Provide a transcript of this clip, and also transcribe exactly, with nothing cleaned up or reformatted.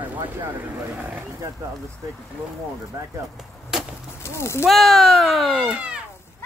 All right, watch out, everybody. You got the other stick. It's a little longer. Back up. Whoa!